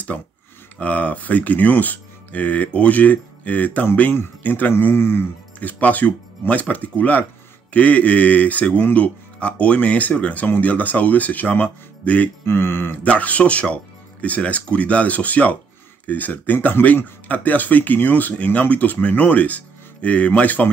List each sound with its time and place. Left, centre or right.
0.1 s speech: centre; by 5.3 s left
5.6 s speech: left
12.4 s speech: left
12.9 s speech: left